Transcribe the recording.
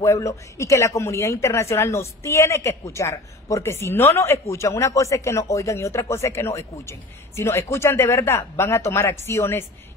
Pueblo y que la comunidad internacional nos tiene que escuchar, porque si no nos escuchan, una cosa es que nos oigan y otra cosa es que nos escuchen. Si nos escuchan de verdad, van a tomar acciones.